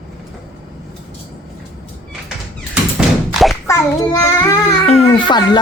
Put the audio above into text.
ฝันร้าย ฝัน